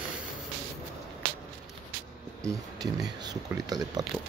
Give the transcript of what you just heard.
Y tiene su colita de pato.